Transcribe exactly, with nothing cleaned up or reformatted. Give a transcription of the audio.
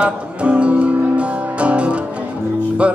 The moon. But